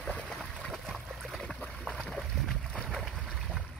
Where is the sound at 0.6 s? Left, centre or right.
Centre.